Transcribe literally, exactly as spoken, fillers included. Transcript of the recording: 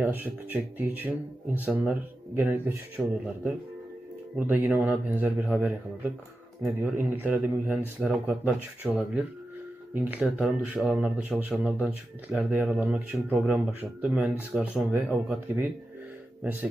Açlık çektiği için insanlar genellikle çiftçi oluyorlardı. Burada yine ona benzer bir haber yakaladık. Ne diyor? İngiltere'de mühendisler, avukatlar çiftçi olabilir. İngiltere tarım dışı alanlarda çalışanlardan çiftliklerde yararlanmak için program başlattı. Mühendis, garson ve avukat gibi meslek.